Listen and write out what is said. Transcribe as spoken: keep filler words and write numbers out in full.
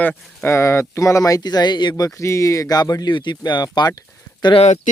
अ, तुम्हाला माहितीच आहे, एक बकरी गाभडली होती अ, पाट. तर अ, ते.